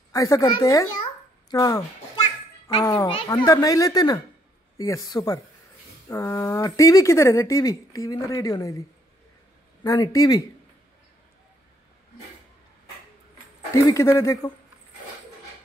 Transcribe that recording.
ऐसा करते हैं। हाँ हाँ, अंदर नहीं लेते ना। Yes super. TV किधर है रे? टीवी, टीवी ना रेडियो ना ఇది नानी। टीवी, टीवी किधर है देखो।